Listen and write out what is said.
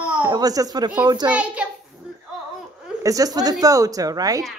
It was just for the photo. It's just for the photo, right?